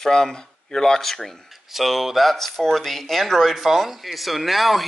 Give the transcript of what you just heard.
from your lock screen. So that's for the Android phone. Okay, so now